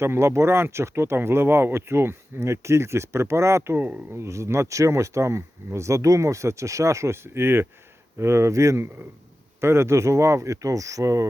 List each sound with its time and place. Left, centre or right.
0.0 s speech: right
3.8 s speech: centre
4.1 s speech: right